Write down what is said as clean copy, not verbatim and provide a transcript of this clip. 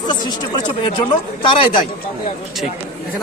সৃষ্টি করেছে, এর জন্য তারাই দায়ী। ঠিক।